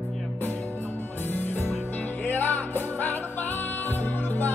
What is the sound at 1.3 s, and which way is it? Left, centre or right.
Music, left.